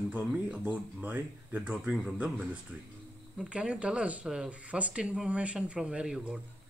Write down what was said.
Inform me about the dropping from the ministry. But can you tell us first information from where you got?